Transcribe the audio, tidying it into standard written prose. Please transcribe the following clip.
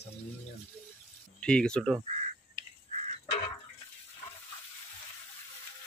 ٹھیک، سٹو۔